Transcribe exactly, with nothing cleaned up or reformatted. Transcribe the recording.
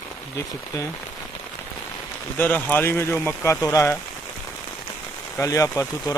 देख सकते हैं इधर हाल ही में जो मक्का तोड़ा है, कल या परसों तोड़ा।